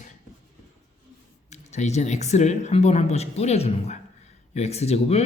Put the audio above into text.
자, 이젠 x를 한 번 한 번씩 뿌려주는 거야. 이 x제곱을.